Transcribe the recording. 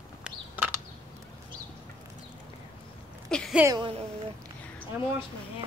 It went over there. I'm gonna wash my hands.